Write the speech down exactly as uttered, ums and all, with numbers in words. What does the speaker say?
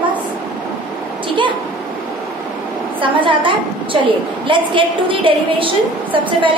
पास, ठीक है, समझ आता है। चलिए let's get to the derivation. सबसे पहले।